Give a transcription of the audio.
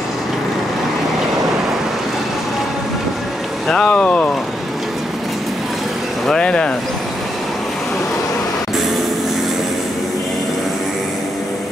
Ciao! Buenas.